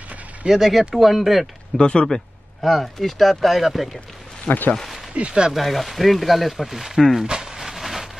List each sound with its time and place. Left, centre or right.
0.5 s speech: centre
1.8 s speech: left
2.6 s speech: centre
4.5 s speech: left
5.1 s speech: right
5.5 s speech: centre
7.2 s a sound: centre